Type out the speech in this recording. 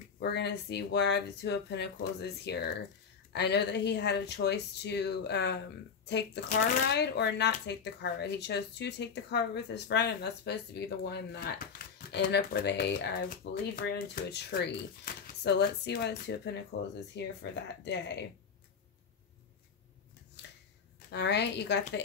We're going to see why the Two of Pentacles is here. I know that he had a choice to take the car ride or not take the car ride. He chose to take the car with his friend, and that's supposed to be the one that ended up where they, I believe, ran into a tree. So let's see why the Two of Pentacles is here for that day. All right, you got the